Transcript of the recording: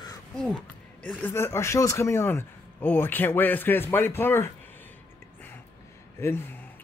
Ooh, our show's coming on. Oh, I can't wait. It's Mighty Plumber. And.